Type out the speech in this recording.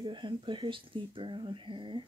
Go ahead and put her sleeper on her.